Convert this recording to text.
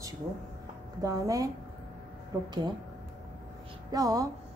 주시고, 그 다음에 이렇게 뼈.